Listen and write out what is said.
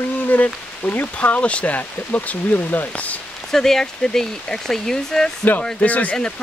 In it. When you polish that, it looks really nice. So did they actually use this? No, this is in the